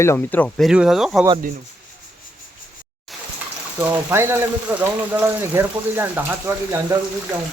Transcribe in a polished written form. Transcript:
Hello મિત્રો, ભેર્યું થતો સવાર દીનું. તો ફાઇનલી મિત્રો, દવણું દળાવીને ઘેર પહોંચી જાય ને તો 7 વાગી જાય, અંધારું થઈ જાય. હું.